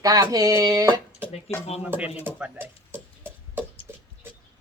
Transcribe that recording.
กาเผ็ด ได้กลิ่นหอม มันเผ็ดยังบ่ปานใด